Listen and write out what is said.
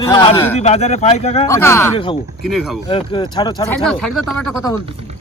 আর যদি বাজারে পাই কাকা, একদম কিনে খাবো। কিনে খাবো। ছাড়ো ছাড়ো ছাড়ো। ছাড় দাও, তবে একটা কথা বলতেছি।